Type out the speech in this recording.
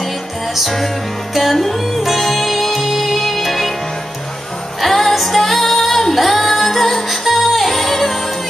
た瞬間に明日また会える。